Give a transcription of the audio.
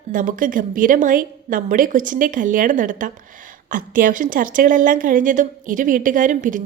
നമുക്ക് ഗംഭീരമായി നമ്മുടെ കൊച്ചിന്റെ കല്യാണം നടത്താം. അത്യാവശ്യം ചർച്ചകളെല്ലാം കഴിഞ്ഞതും ഇരു വീട്ടുകാരും പിരിഞ്ഞു.